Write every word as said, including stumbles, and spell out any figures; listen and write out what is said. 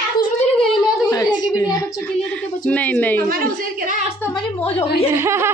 कुछ भी तो नहीं दे रही मैं तो कुछ लेके भी नहीं आया बच्चों के लिए, तो क्या बच्चों नहीं नहीं हमारे उसे कह रहा है आज तो हमारी मौज हो गई है।